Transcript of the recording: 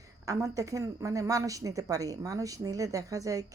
আমার দেখেন মানে মানুষ নিতে পারি, মানুষ নিলে দেখা যায়।